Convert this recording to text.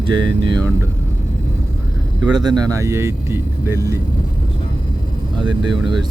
JNU ഉണ്ട്. ഇവിടെ തന്നെയാണ് IIT Delhi, അതിന്റെ യൂണിവേഴ്സിറ്റി.